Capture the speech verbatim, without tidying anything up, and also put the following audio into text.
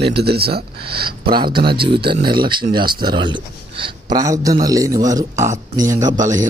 ఏంటో తెలుసా? ప్రార్థనా జీవితాన్ని నిర్లక్ష్యం చేస్తారు వాళ్ళు. ప్రార్థన లేని వారు ఆత్మీయంగా బలహీన.